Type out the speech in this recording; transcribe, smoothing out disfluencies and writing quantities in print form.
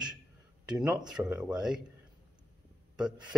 Do not throw it away, but